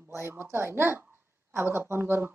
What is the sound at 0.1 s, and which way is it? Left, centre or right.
Speech, right.